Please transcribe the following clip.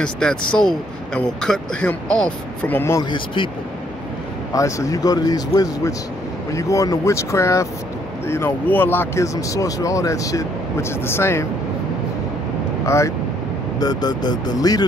That soul and will cut him off from among his people. All right, so you go to these wizards, which when you go into witchcraft, you know, warlockism, sorcery, all that shit, which is the same. All right, the leaders